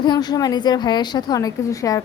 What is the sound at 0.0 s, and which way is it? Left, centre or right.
A woman's voice, centre.